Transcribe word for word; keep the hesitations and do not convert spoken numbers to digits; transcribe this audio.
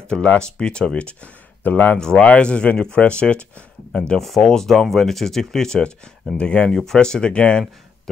The last bit of it. The land rises when you press it and then falls down when it is depleted. And again, you press it again,